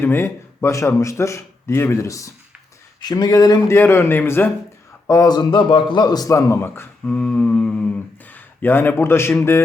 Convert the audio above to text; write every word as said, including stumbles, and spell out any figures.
Girmeyi başarmıştır diyebiliriz. Şimdi gelelim diğer örneğimize. Ağzında bakla ıslanmamak. Hmm. Yani burada şimdi